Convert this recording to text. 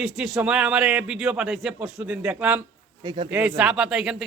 বৃষ্টির সময় আমার এই ভিডিও পাঠাইছে, পরশু দিন দেখলাম এই চা পাতা এখান থেকে।